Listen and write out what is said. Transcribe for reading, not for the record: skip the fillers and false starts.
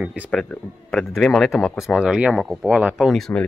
Pred dvema letoma, ko smo azalejama kupovala, pol niso imeli.